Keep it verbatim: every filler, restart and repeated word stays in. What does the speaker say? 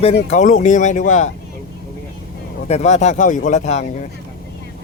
เป็นเขาลูกนี้ไหมหรือว่า แต่ว่าทางเข้าอยู่คนละทางใช่ไหม?